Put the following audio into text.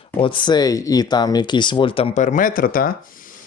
Оцей і там якийсь вольтамперметр, та?